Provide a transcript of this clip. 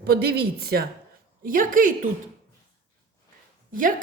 Подивіться, який тут?